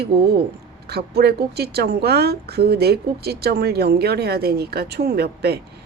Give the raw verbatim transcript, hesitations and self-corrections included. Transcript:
그리고 각뿔의 꼭지점과 그 네 꼭지점을 연결해야 되니까 총 몇 배?